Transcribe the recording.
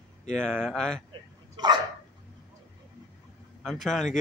Yeah, I'm trying to get.